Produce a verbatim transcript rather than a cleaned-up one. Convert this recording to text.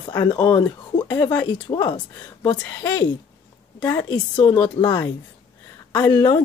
And on whoever it was. But hey, that is so not life. I learned.